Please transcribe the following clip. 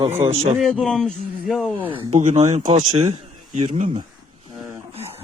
Arkadaşlar Nereye dolanmışız biz ya? Bugün ayın kaçı? 20 mi?